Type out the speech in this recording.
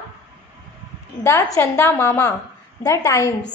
The Chanda Mama, the Times.